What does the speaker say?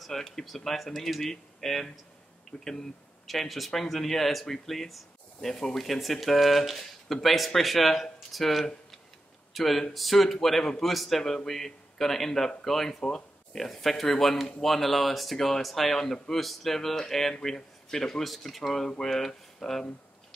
So it keeps it nice and easy, and we can change the springs in here as we please. Therefore we can set the base pressure to suit whatever boost level we're going to end up going for. Yeah, the factory one won't allow us to go as high on the boost level, and we have better boost control with